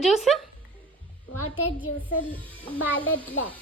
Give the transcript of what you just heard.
Juice? Water juice ಬಾಲದ್ಲೆ.